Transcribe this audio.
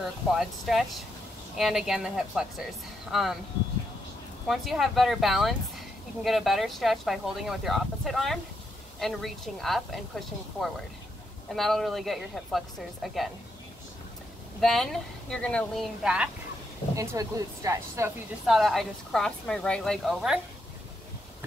A quad stretch, and again the hip flexors. Once you have better balance, you can get a better stretch by holding it with your opposite arm and reaching up and pushing forward. And that'll really get your hip flexors again. Then you're gonna lean back into a glute stretch. So if you just saw that, I just crossed my right leg over.